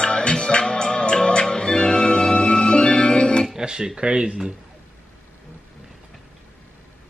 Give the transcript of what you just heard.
That shit crazy.